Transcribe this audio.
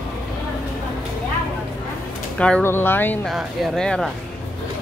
Carolina Herrera.